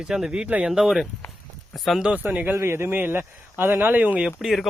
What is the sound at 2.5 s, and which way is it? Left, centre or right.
Speech, right.